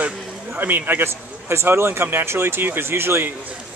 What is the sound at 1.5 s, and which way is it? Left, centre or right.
Speech, right.